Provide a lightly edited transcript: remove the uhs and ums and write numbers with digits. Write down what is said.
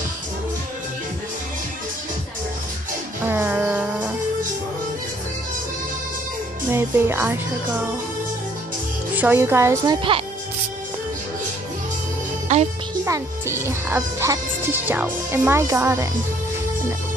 Maybe I should go show you guys my pets. I have plenty of pets to show in my garden. And